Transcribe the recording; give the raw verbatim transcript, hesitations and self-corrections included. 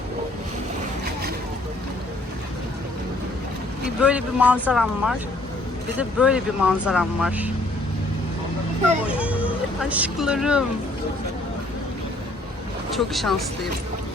Bir böyle bir manzaram var. Bir de böyle bir manzaram var. Aşklarım. Çok şanslıyım.